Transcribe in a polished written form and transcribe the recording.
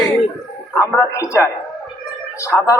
আমরা কি চাই? সাধারণ।